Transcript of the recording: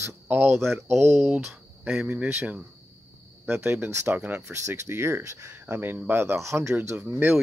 All that old ammunition that they've been stocking up for 60 years. I mean, by the hundreds of millions.